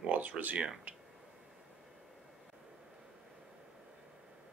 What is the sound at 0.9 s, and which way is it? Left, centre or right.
Speech, right.